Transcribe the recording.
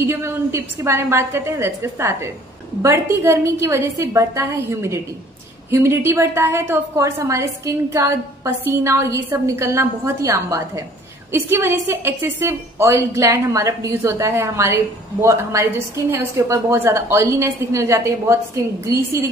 Video में उन tips के बारे में बात करते हैं। Let's get started. बढ़ती गर्मी की वजह से बढ़ता है ह्यूमिडिटी। ह्यूमिडिटी बढ़ता है तो ऑफ कोर्स हमारे स्किन का पसीना और ये सब निकलना बहुत ही आम बात है। इसकी वजह से excessive oil gland हमारा प्रोड्यूस होता है। हमारे जो स्किन है उसके ऊपर बहुत ज्यादा ऑयलीनेस दिखने लग जाते हैं, बहुत स्किन ग्रीसी।